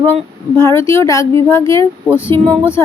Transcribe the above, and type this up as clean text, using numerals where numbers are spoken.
এবং ভারতীয় ডাক বিভাগের পশ্চিমবঙ্গ।